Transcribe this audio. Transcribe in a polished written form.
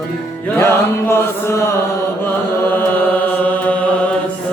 Yan basa basa.